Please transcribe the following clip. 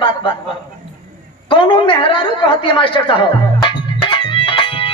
बात बा। कोनो मेहरारू कहती है मास्टर साहब।